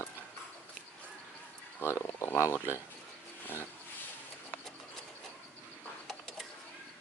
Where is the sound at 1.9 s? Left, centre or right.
Left.